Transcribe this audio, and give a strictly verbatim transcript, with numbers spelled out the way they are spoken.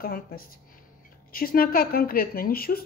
Пикантность. Чеснока конкретно не чувствую.